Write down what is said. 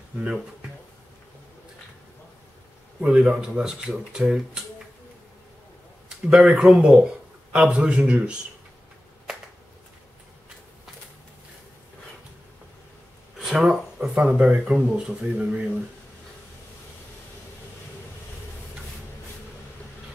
Nope. We'll leave that until last because it'll taint. Berry Crumble, Absolution Juice. See, I'm not a fan of berry crumble stuff either, really.